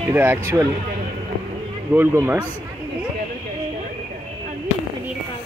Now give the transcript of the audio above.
இது ஆக்சுவல் கோல் கும்பஸ். பண்ணியிருக்காங்க.